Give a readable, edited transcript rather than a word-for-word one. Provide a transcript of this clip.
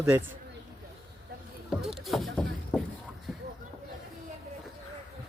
Молодець.